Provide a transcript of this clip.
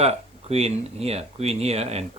Queen here, queen here, and